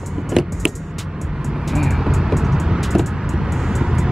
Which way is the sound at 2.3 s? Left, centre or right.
Centre.